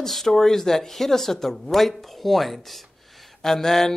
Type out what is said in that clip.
Stories that hit us at the right point and then